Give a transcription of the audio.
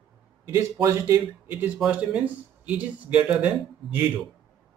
It is positive. It is positive means it is greater than 0.